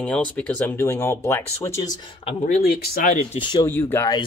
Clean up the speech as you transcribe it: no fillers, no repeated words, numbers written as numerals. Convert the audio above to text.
Else because I'm doing all black switches. I'm really excited to show you guys.